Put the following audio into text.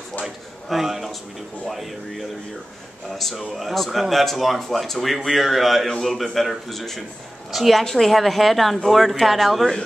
Flight, and also we do Hawaii every other year. So that's a long flight. So we are in a little bit better position. So you actually have a head on board Fat Albert?